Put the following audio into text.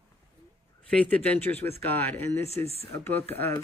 Faith Adventures with God. And this is a book of